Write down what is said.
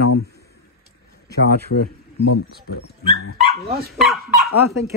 On charge for months, but no. I think.